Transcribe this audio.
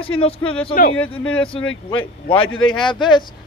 Asking those questions. No. Wait, why do they have this?